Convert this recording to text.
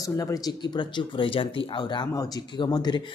ଶୁଣିଲା ପରେ ଚିକି ପୁରା ଚୁପ୍ ରହିଯାଆନ୍ତି। ଆଉ ରାମ ଆଉ ଚିକିଙ୍କ ମଧ୍ୟରେ।